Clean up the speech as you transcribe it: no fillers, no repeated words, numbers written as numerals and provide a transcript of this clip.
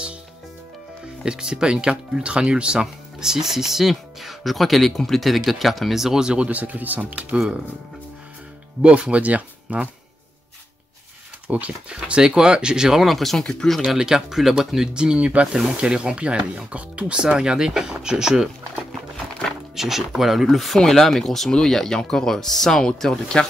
Est-ce que c'est pas une carte ultra nulle, ça? Si, si, si. Je crois qu'elle est complétée avec d'autres cartes, mais 0-0 de sacrifice, c'est un petit peu bof, on va dire. Hein. Ok. Vous savez quoi? J'ai vraiment l'impression que plus je regarde les cartes, plus la boîte ne diminue pas tellement qu'elle est remplie. Regardez, il y a encore tout ça, regardez. Voilà, le fond est là, mais grosso modo, il y a encore ça en hauteur de cartes.